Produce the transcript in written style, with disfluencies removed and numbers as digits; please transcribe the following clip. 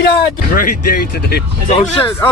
Great day today. Oh shit!